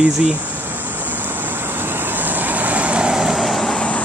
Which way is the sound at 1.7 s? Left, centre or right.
Right.